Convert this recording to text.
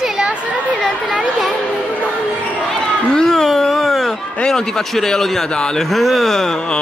Ce l'ho, solo che non te la rivedo. E io non ti faccio il regalo di Natale.